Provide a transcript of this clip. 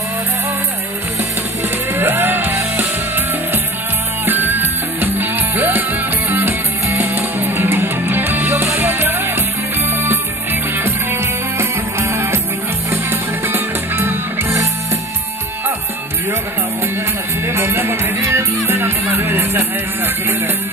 น้องใหญ่ ยกไปยกเลย ยกกันตามผมนะสัตว์ชนิดผมนะบทเพลงนี้แนะนำกันมาด้วยเดี๋ยวจัดให้สัตว์ชนิดเลย